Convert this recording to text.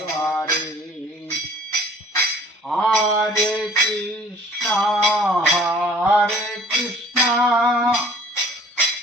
Hare. Hare Krishna, Hare Krishna.